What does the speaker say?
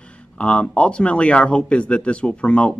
Ultimately, our hope is that this will promote